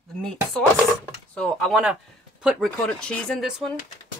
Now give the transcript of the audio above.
The meat sauce. So I want to put ricotta cheese in this one.